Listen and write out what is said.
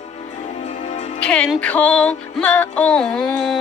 Can call my own.